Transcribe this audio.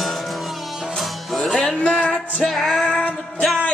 But in my time of dying.